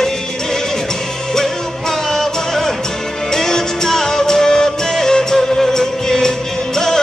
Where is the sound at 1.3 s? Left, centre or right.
Centre.